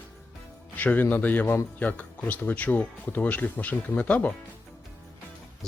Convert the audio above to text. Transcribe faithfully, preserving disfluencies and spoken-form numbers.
Що він надає вам як користувачу кутової шліфмашинки Metabo?